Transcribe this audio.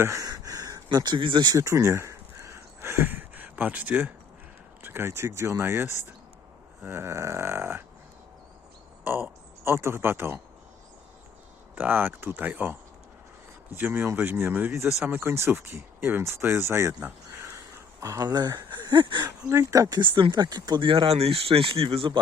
Znaczy widzę świeczunię. Patrzcie. Czekajcie, gdzie ona jest. O, to chyba to. Tak, tutaj, o. Idziemy ją weźmiemy. Widzę same końcówki. Nie wiem, co to jest za jedna. Ale i tak jestem taki podjarany i szczęśliwy. Zobaczcie.